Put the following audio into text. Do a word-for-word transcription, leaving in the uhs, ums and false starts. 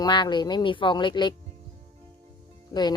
มากเลย ไม่มีฟองเล็กๆ เลยนะ